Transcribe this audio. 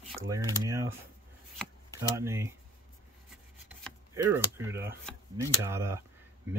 Galarian Meowth, Cottonee, Arrokuda, Nincada,